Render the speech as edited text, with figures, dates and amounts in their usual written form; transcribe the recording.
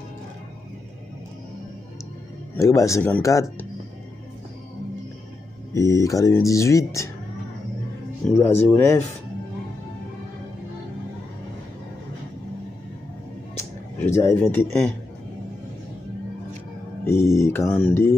Nèg yo bay 54 e 98, nou jwe a 09. Jodi a e 21 e 42.